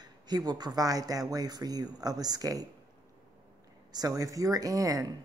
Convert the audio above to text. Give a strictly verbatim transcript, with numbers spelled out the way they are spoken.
He will provide that way for you of escape. So if you're in